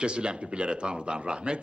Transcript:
Kesilen pipilere Tanrı'dan rahmet.